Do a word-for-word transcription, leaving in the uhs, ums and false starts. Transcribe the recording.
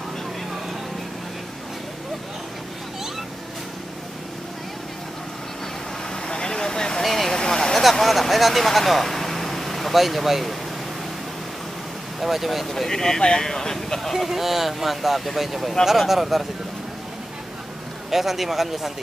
Ini nih kasih makan. Ya tak, makan tak. Ayo Santi makan dong. Cobain, cobain. Coba, cobain, cobain. Apa ya? Nah, mantap, cobain, cobain. Taruh, taruh, taruh situ dong. Ayo Santi makan dulu Santi.